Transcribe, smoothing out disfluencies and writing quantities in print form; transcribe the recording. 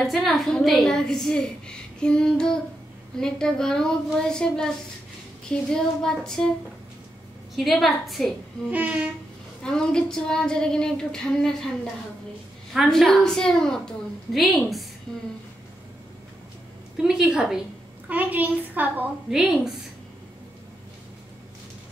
লাগছে না শুনতে? ভালো লাগছে, কিন্তু অনেকটা গরমও পড়েছে, প্লাস খিদেও পাচ্ছে। খিদে পাচ্ছে। এমন কিছু বানাচ্ছে যেটা কিনা একটু ঠান্ডা ঠান্ডা হবে, ঠান্ডা ড্রিঙ্কসের মতন। ড্রিঙ্কস? হুম। তুমি কি খাবে? আমি ড্রিঙ্কস খাবো। ড্রিঙ্কস?